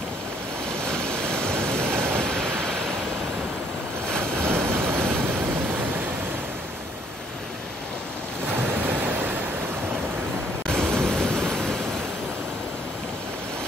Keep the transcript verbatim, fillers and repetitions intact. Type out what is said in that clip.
(no speech)